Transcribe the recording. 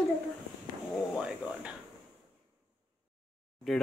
Oh my God.